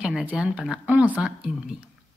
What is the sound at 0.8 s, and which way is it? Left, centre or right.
Speech, right.